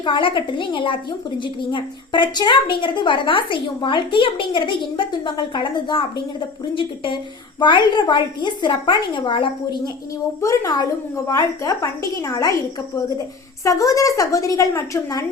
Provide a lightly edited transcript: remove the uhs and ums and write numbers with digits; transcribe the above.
காலகட்டத்தில் நீங்க எல்லாத்தையும் புரிஞ்சுக்குவீங்க. பிரச்சனை அப்படிங்கிறது வரதான் செய்யும். வாழ்க்கை அப்படிங்கிறது இன்ப துன்பங்கள் கலந்துதான் அப்படிங்கிறத புரிஞ்சுக்கிட்டு வாழ்ற வாழ்க்கையை சிறப்பா நீங்க வாழ போறீங்க. இனி ஒவ்வொரு நாளும் உங்க வாழ்க்கை பண்டிகை நாளா இருக்க போகுது. சகோதர சகோதரிகள் மற்றும்